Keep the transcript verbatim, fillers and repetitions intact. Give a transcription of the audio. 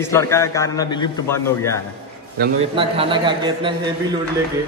इस लड़का के कारण अभी लिफ्ट बंद हो गया है। हम लोग इतना खाना खा के इतना हेवी लोड लेके।